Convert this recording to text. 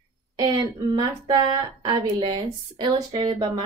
And Marta Aviles, illustrated by